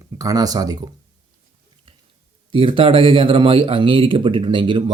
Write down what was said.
കാണാൻ സാധിക്കും. തീർത്ഥാടക കേന്ദ്രമായി അംഗീകരിക്കപ്പെട്ടിട്ടുണ്ടെങ്കിലും.